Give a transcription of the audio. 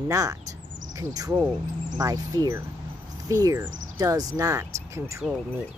Not controlled by fear. Fear does not control me.